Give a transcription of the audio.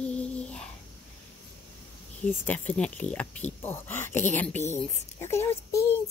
He's definitely a people. Look at them beans. Look at those beans.